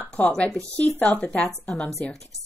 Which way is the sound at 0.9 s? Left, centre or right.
Left.